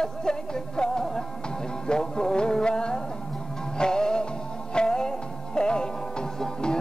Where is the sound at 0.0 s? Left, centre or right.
Centre.